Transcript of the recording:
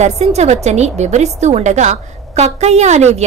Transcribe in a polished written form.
దర్శించవచ్చని వివరిస్తూ ఉండగా కక్కయ్య అనే